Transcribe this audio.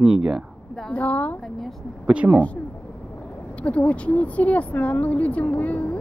Книги? Да, конечно. Почему? Конечно. Это очень интересно. Ну, людям.